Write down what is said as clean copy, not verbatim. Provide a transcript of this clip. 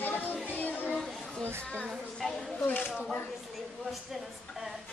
Goštena.